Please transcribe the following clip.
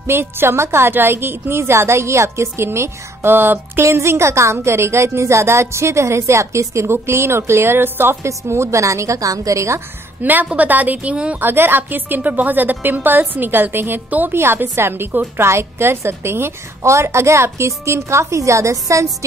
में चमक आ जाएगी। इतनी ज्यादा ये आपकी स्किन में क्लींजिंग का काम करेगा, इतनी ज्यादा अच्छे तरह से आपकी स्किन को क्लीन और क्लियर और सॉफ्ट स्मूथ बनाने का काम करेगा। मैं आपको बता देती हूँ, अगर आपकी स्किन पर बहुत ज्यादा पिंपल्स निकलते हैं तो भी आप इस रेमेडी को ट्राई कर सकते हैं। और अगर आपकी स्किन काफी ज्यादा सेंसिटिव